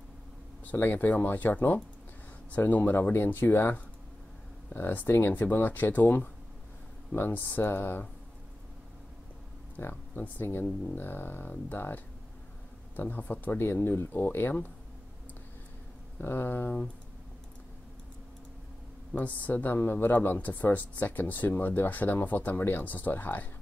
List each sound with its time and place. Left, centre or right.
0.7 s speech: left
9.8 s speech: left
16.2 s speech: left
19.1 s speech: left